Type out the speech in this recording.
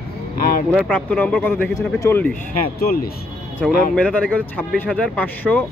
আর ওনার প্রাপ্ত নম্বর কত দেখেছেন আপনি? 40। হ্যাঁ, 40। আচ্ছা, ওনার মেধা তালিকা হচ্ছে 26,500।